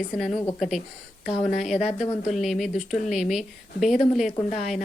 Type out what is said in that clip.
చేసినను ఒక్కటే. కావున యథార్థవంతులనేమి దుష్టులనేమి భేదము లేకుండా ఆయన.